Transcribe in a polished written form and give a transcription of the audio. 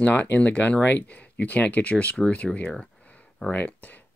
Not in the gun right, you can't get your screw through here. All right.